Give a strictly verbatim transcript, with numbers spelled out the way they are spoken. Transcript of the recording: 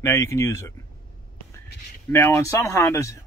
Now you can use it. Now on some Hondas,